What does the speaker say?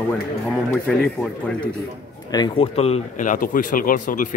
Bueno, nos vamos muy feliz por el título. Era injusto a tu juicio el gol sobre el final.